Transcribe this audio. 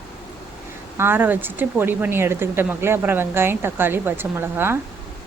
ஆற வச்சுட்டு பொடி பண்ணி எடுத்துக்கிட்ட மக்களே. அப்புறம் வெங்காயம், தக்காளி, பச்சை மிளகா.